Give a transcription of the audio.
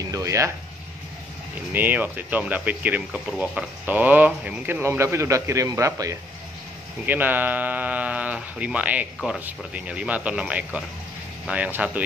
Indo ya. Ini waktu itu Om David kirim ke Purwokerto. Ya mungkin Om David udah kirim berapa ya? Mungkin 5 ekor sepertinya, 5 atau 6 ekor. Nah, yang satu